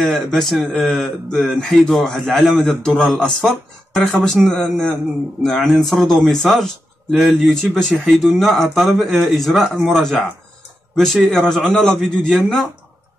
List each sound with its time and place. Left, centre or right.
0.0 s a man's voice: centre
11.3 s a man's voice: centre